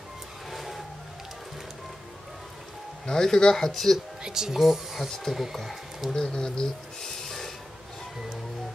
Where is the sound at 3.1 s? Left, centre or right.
Centre.